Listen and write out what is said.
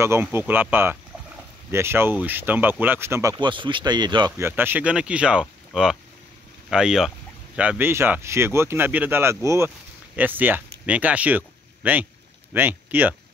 Jogar um pouco lá pra deixar os tambacu lá, que os tambacu assusta eles, ó. Já tá chegando aqui já, ó. Ó. Aí, ó. Já veio já. Chegou aqui na beira da lagoa, é certo. Vem cá, Chico. Vem. Vem. Aqui, ó.